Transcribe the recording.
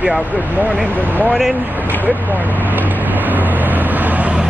Y'all, good morning, good morning, good morning.